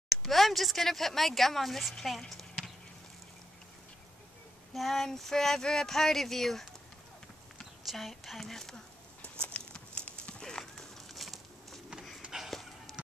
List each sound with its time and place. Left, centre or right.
0.1 s speech: centre
4.7 s speech: centre
7.8 s speech: centre
9.2 s clip-clop: left
10.6 s a sound: centre